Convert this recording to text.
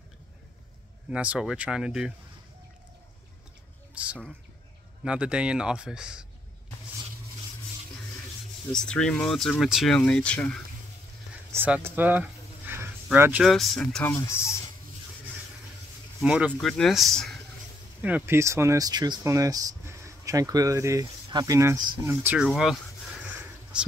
And that's what we're trying to do. So, another day in the office. There's three modes of material nature: Sattva, Rajas, and Tamas. Mode of goodness, peacefulness, truthfulness, tranquility, happiness in the material world. It's